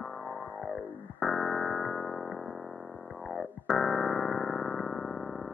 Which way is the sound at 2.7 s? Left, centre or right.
Centre.